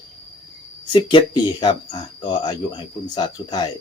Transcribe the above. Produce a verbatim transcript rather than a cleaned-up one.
สิบเจ็ด ปีครับอ่ะต่ออายุให้คุณศาสตร์สุดท้าย